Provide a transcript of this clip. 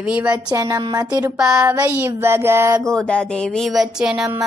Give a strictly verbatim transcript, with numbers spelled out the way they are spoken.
వచ్చెనమ్మ తిరుపావై ఇవ్వగా, గోదాదేవి వచ్చెనమ్మ.